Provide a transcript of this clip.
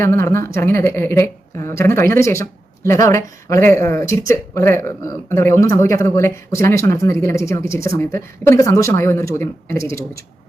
അന്ന് നടന്ന ചടങ്ങിനിടെ ചടങ്ങ് കഴിഞ്ഞതിന് ശേഷം ലത അവിടെ വളരെ ചിരിച്ച്, വളരെ എന്താ പറയുക, ഒന്നും സംഭവിക്കാത്തതുപോലെ കുശലാന്വേഷണം നടത്തുന്ന രീതിയിൽ എന്റെ ചേച്ചി നോക്കി ചിരിച്ച സമയത്ത് ഇപ്പൊ നിങ്ങൾക്ക് സന്തോഷമായോ എന്നൊരു ചോദ്യം എന്റെ ചേച്ചി ചോദിച്ചു.